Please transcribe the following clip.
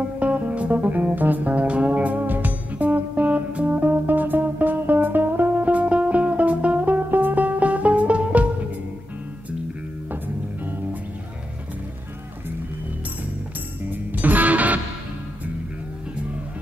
(no speech)